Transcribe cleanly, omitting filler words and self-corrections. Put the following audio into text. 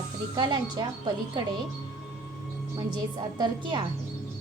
त्रिकालांच्या पलीकडे म्हणजेच अतर्क्य आहे.